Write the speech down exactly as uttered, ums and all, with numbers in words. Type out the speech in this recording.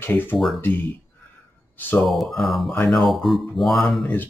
K four D. So um, I know group one is